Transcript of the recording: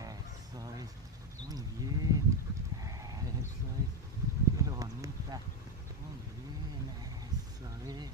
Eso es. Muy bien. Eso es. Qué bonita. Muy bien. Eso es.